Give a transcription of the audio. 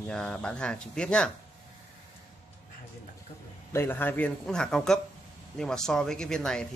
Bán hàng trực tiếp nhá. Hai viên đẳng cấp này. Đây là hai viên cũng là cao cấp, nhưng mà so với cái viên này thì.